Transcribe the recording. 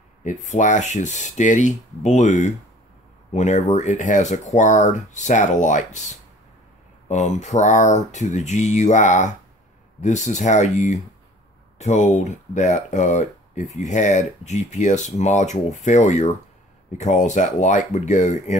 It flashes steady blue whenever it has acquired satellites. Prior to the GUI, this is how you told that if you had GPS module failure, because that light would go in.